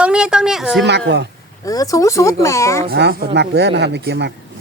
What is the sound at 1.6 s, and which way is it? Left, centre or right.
Speech, centre.